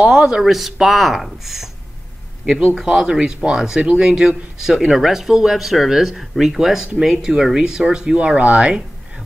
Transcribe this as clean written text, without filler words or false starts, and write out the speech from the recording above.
Cause a response. It will cause a response. So it will going to, so in a RESTful web service, request made to a resource URI.